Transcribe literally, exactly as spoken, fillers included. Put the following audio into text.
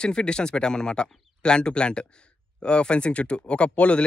Sixteen feet distance పెట్టామన్నమాట plant to plant fencing చుట్టూ ఒక pole వదిలే.